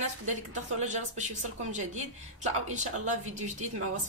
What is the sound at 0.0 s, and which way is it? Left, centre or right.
A woman's voice, centre.